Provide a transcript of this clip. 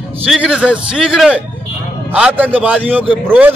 शीघ्र से शीघ्र आतंकवादियों के विरोध।